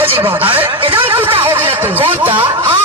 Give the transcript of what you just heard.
जीवन एकदम कुत्ता हो गया तू। कुत्ता? हाँ।